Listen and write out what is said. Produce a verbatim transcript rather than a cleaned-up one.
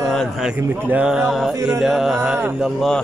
على كلمة لا إله إلا الله.